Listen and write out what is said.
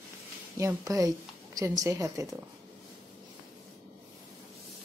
Yang baik dan sehat itu.